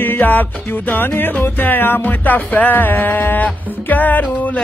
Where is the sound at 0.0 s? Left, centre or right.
Left.